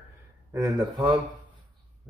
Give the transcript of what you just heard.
And then the pump.